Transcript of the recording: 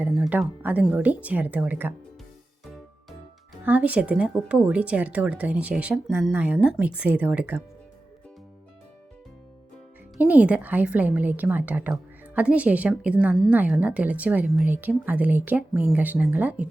കേട്ടോ, അതും കൂടി ചേർത്ത് കൊടുക്കാം. ആവശ്യത്തിന് ഉപ്പ് കൂടി ചേർത്ത് കൊടുത്തതിന് ശേഷം നന്നായി ഒന്ന് മിക്സ് ചെയ്ത് കൊടുക്കാം. ഇനി ഇത് ഹൈ ഫ്ലെയിമിലേക്ക് മാറ്റാട്ടോ. അതിനുശേഷം ഇത് നന്നായി ഒന്ന് തിളച്ച് വരുമ്പോഴേക്കും അതിലേക്ക് മീൻ കഷ്ണങ്ങൾ ഇട്ട്